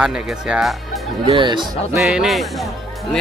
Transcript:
Ya guys ya. Guys, nih ini.